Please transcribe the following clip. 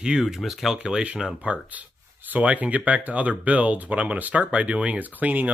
Huge miscalculation on parts. So I can get back to other builds. What I'm going to start by doing is cleaning